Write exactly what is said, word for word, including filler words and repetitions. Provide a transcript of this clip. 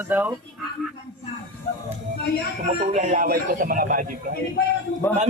Daw. Tumutulang laway ko sa mga bodyguard. Ma'am.